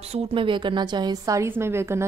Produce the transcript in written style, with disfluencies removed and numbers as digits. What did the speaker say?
Suit में where करना चाहें, साड़ीज़ में वेयर करना।